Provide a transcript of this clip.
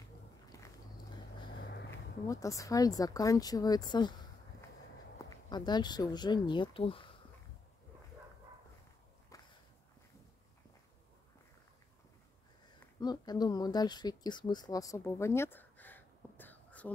Вот асфальт заканчивается, а дальше уже нету. Ну, я думаю, дальше идти смысла особого нет. Вот.